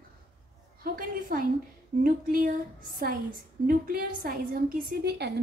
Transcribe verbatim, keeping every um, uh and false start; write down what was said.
How can we find nuclear size? Nuclear size हम किसी भी element.